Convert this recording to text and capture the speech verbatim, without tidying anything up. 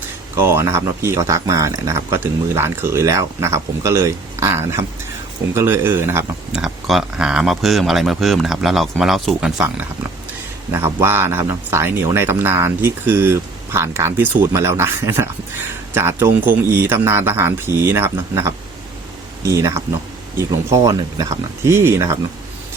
ก็นะครับเนาะพี่เขาทักมาเนี่ยนะครับ ก็ถึงมือหลานเขยแล้วนะครับ ผมก็เลยอ่านะครับ ผมก็เลยเออนะครับนะครับ ก็หามาเพิ่มอะไรมาเพิ่มนะครับ แล้วเราก็มาเล่าสู่กันฟังนะครับเนาะ นะครับ ว่านะครับเนาะสายเหนียวในตำนานที่คือผ่านการพิสูจน์มาแล้วนะ นะครับ จ่าจงคงอีตำนานทหารผีนะครับเนาะนะครับ นี่นะครับเนาะอีกหลวงพ่อหนึ่งนะครับนะที่นะครับเนาะ